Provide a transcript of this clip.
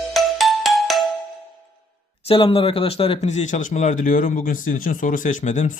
Selamlar arkadaşlar, hepinize iyi çalışmalar diliyorum. Bugün sizin için soru seçmedim.